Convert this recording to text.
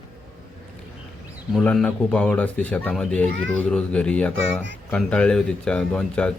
मुलांना खूप आवड असते शेतामध्ये यायची रोज रोज घरी. आता कंटाळले होते 2-4.